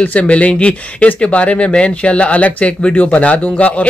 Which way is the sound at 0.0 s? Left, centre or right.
Left.